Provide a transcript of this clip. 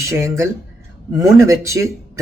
விஷயங்கள் முன் வச்சு.